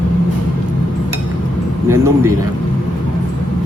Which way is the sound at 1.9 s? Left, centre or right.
Centre.